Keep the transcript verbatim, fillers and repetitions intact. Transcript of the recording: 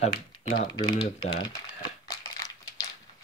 Have not removed that.